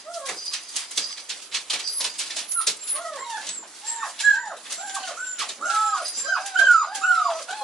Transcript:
(no speech)